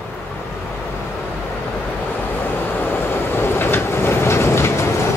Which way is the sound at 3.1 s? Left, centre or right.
Left.